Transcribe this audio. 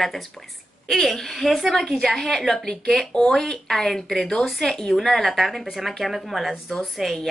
Después. Y bien, ese maquillaje lo apliqué hoy a entre 12 y 1 de la tarde. Empecé a maquillarme como a las 12 y